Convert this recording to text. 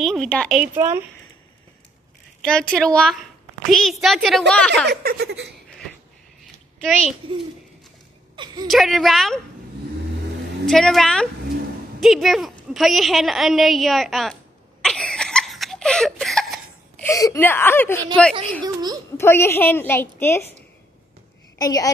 With the apron. Go to the wall. Please, go to the wall. 3. Turn around. Turn around. Put your hand under your no. Put your hand like this, and your